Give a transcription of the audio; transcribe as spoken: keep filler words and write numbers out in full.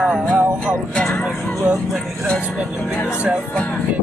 How, how we gonna make it work when it hurts, when you beat yourself up, you get.